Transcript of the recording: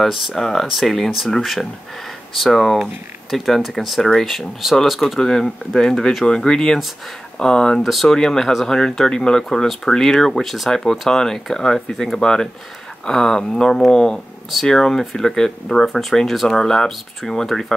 As saline solution. So take that into consideration. So let's go through the individual ingredients. On the sodium, it has 130 milliequivalents per liter, which is hypotonic if you think about it. Normal serum, if you look at the reference ranges on our labs, is between 135